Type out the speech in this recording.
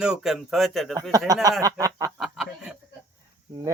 Kem thoi te da pi sena.